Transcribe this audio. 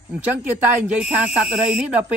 អញ្ចឹងគេតែនិយាយថាសត្វរៃនេះដល់ពេល។